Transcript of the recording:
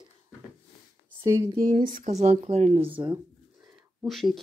Sevdiğiniz kazaklarınızı bu şekilde.